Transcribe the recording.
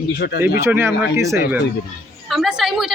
এই বিষয় নিয়ে আপনারা কি চাইবেন? আমরা চাইবো এটা।